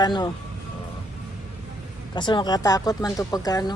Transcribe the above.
Ano. Kaso makatakot man to pagka ano.